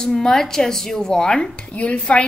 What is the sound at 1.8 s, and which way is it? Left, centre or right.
Speech, left.